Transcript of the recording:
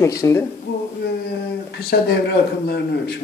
Şimdi? Bu kısa devre akımlarını ölçmek.